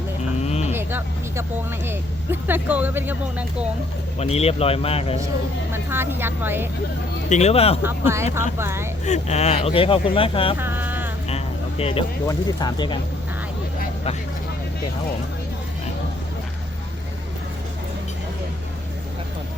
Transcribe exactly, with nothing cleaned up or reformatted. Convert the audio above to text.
เลยค่ะ อืม นางเอกก็มีกระโปรงนางเอก นางโกงก็เป็นกระโปรงนางโกง วันนี้เรียบร้อยมากเลย เหมือนผ้าที่ยัดไว้ จริงหรือเปล่า พับไว้พับไว้ อ่าโอเคขอบคุณมากครับ ค่ะ อ่าโอเคเดี๋ยวเดี๋ยววันที่ สิบสาม เจอกัน ได้พี่ ไปโอเคครับผม